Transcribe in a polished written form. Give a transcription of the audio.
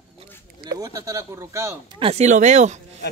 Le gusta estar acurrucado. Así lo veo.